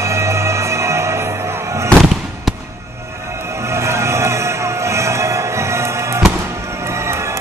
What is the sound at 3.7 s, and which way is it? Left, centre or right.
Music, right.